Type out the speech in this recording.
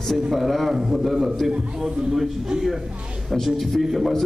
Sem parar, rodando o tempo todo, noite e dia, a gente fica, mas.